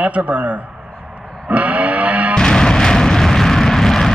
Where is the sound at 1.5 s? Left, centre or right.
Right.